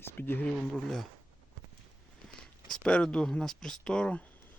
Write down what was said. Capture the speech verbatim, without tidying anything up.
З підігрівом руля. Спереду у нас просторо.